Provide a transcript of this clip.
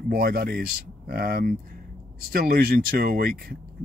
Why that is. Still losing 2 a week.